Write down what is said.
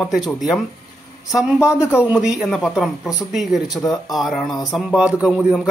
ചോദ്യം, സംബാദ് കൗമുദി എന്ന പത്രം പ്രസിദ്ധീകരിച്ചത് ആരാണ്? സംബാദ് കൗമുദി നമുക്ക്